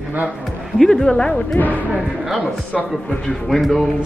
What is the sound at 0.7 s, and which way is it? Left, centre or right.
Speech, centre.